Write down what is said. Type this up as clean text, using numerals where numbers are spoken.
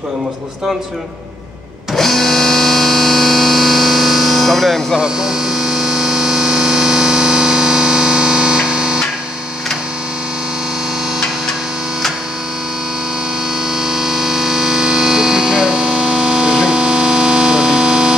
Маслостанцию. Вставляем заготовку. И включаем режим пробивки.